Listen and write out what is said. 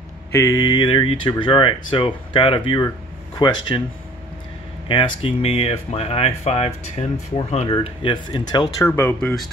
Hey there, YouTubers. All right, so got a viewer question asking me if my i5 10400, if Intel Turbo Boost